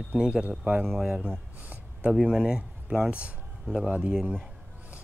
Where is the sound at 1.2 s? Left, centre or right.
Right.